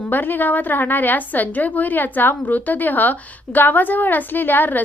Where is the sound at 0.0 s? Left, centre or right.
Left.